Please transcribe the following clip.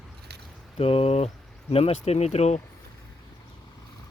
તો નમસ્તે મિત્રો.